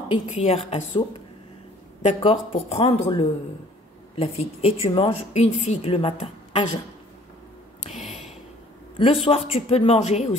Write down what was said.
Une cuillère à soupe, d'accord, pour prendre la figue. Et tu manges une figue le matin, à jeun. Le soir, tu peux le manger.